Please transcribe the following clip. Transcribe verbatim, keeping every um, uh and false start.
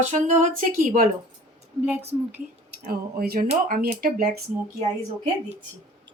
পছন্দ হচ্ছে কি বলো? Black smoky. ও, ওই জন্য আমি একটা ব্ল্যাক স্মোকি আইজ ওকে দিচ্ছি।